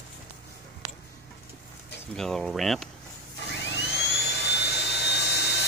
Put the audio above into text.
So we got a little ramp.